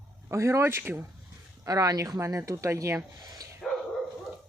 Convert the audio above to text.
Огірочків ранніх в мене тут є.